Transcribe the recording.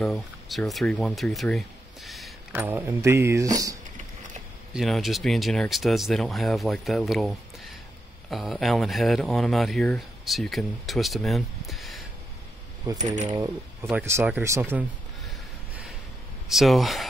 03133. And these, you know, just being generic studs, they don't have like that little Allen head on them out here, so you can twist them in with like a socket or something. So